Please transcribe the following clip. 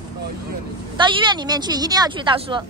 到医院里去。到医院里面去，一定要去，大叔。